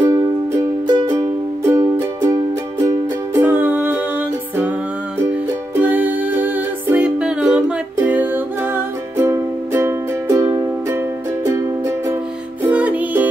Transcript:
Song, song, blue, sleeping on my pillow. Funny.